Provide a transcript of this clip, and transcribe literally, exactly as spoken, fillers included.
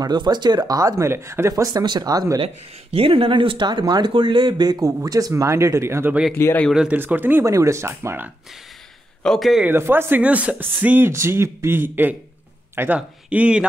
ಮಾಡೋದು first year ಆದಮೇಲೆ, ಅಂದರೆ ಫಸ್ಟ್ ಸೆಮಿಸ್ಟರ್ ಆದಮೇಲೆ ಏನನ್ನ ನೀವು ಸ್ಟಾರ್ಟ್ ಮಾಡಿಕೊಳ್ಳೇಬೇಕು, which is mandatory ಅನ್ನೋದ್ರ ಬಗ್ಗೆ ಕ್ಲಿಯರಾಗಿ ವಿಡಿಯೋಲಿ ತಿಳಿಸ್ಕೊಡ್ತೀನಿ. ಬನ್ನಿ, ವಿಡಿಯೋ ಸ್ಟಾರ್ಟ್ ಮಾಡೋಣ. Okay, the first thing is C G P A, ಆಯಿತಾ? ಈ.